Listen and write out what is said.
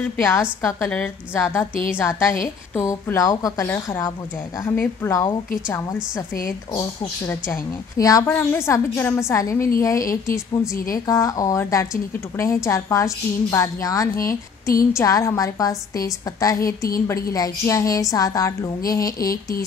प्याज का कलर ज़्यादा तेज़ आता है तो पुलाव का कलर ख़राब हो जाएगा। हमें पुलाव के चावल सफ़ेद और ख़ूबसूरत चाहिए। यहाँ पर हमने साबित गरम मसाले में लिया है 1 टीस्पून ज़ीरे का और दालचीनी के टुकड़े हैं 4-5, 3 बादियान हैं, 3-4 हमारे पास तेज़ पत्ता है, 3 बड़ी इलायचियाँ हैं, 7-8 लौंगे हैं, 1 टी।